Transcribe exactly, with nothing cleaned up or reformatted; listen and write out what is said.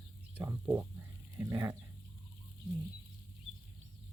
จอมปลวกเห็นไหมฮะ